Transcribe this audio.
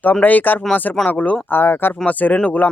তো আমরা এই কার্পু মাছের পোনাগুলো আর কার্পু মাছের রেণুগুলো।